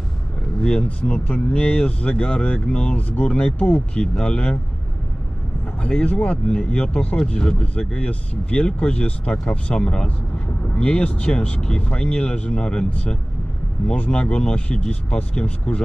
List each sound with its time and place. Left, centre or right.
0.6 s a sound: centre
0.8 s speech: left
5.8 s speech: left